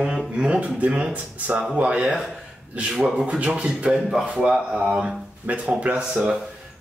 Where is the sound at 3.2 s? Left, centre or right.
Right.